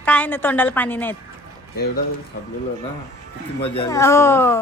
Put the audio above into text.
काय ना, तोंडाला पाणी नाही. एवढा वेळ थांबलेलो ना, किती मजा आली. हो.